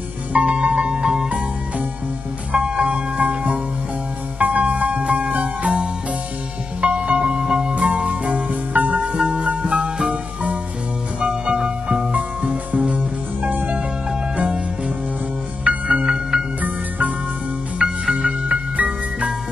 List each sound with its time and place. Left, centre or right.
0.3 s music: right
2.5 s music: centre
11.1 s music: right
15.6 s music: right
17.7 s music: centre